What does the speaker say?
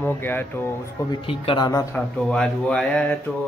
हो गया है, तो उसको भी ठीक कराना था, तो आज वो आया है। तो।